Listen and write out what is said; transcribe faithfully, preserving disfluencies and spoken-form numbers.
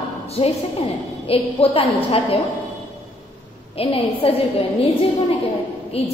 જઈ શકે ને એક પોતાની જાતે, એને સજીવ કહેવાય. નિર્જીવ કોને કહેવાય? એ.